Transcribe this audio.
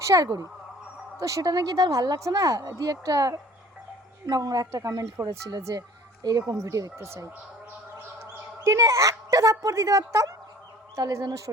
Share করি। তো সেটা নাকি তার ভালো লাগছে না, দিয়ে একটা নোংরা একটা কমেন্ট করেছিল যে এইরকম ভিডিও দেখতে চাই। টেনে একটা থাপ্পড় দিতে পারতাম, তাহলে যেন।